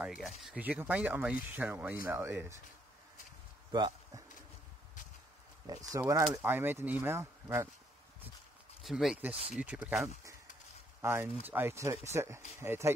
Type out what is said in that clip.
I guess, because you can find it on my YouTube channel what my email is. But yeah, so when I made an email to make this YouTube account, and I typed